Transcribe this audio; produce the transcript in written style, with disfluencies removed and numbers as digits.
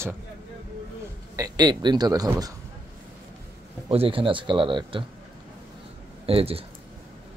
এই প্রিন্টটা দেখাবো, ওই যে এখানে আছে কালার একটা, এই যে।